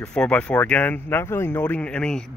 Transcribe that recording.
Your 4x4 again, not really noting any